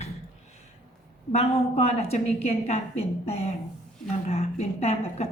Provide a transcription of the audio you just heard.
บางองค์กรอาจจะมีเกณฑ์การเปลี่ยนแปลงนะคะ เปลี่ยนแปลงแบบกระ